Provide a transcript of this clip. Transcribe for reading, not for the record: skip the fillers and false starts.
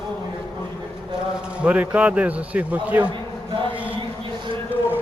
Барикади з усіх боків.